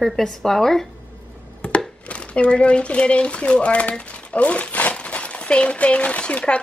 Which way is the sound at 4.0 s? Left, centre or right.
Left.